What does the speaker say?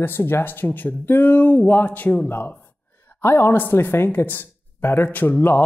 The suggestion to do what you love. I honestly think it's better to love.